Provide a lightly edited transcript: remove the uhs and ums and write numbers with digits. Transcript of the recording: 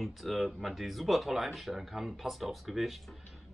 Und man die super toll einstellen kann, passt aufs Gewicht.